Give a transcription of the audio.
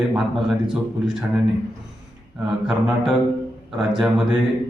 महात्मा गांधी चौक police ठाण्याने Karnataka राज्यामध्ये.